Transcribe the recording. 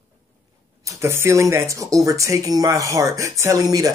The feeling that's overtaking my heart, telling me to